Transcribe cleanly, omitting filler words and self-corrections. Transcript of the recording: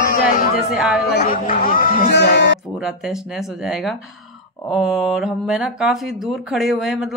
जाएगी, जैसे आग लगेगी ये ढह जाएगा, पूरा तहस नहस हो जाएगा। और हम है ना काफ़ी दूर खड़े हुए हैं, मतलब।